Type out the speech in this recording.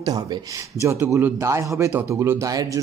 হবে। যতগুলো দায় হবে ততগুলো দায়ের জন্য।